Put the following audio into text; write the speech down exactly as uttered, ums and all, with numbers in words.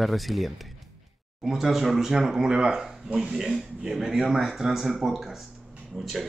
Resiliente. ¿Cómo está, señor Luciano? ¿Cómo le va? Muy bien. Bienvenido a Maestranza, el podcast. Muchas